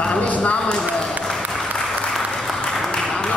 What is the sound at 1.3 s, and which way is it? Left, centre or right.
Applause, centre.